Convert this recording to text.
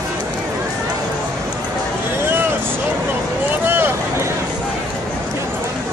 Yeah, soak up water.